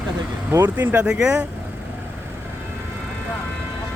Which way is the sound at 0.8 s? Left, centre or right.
Right.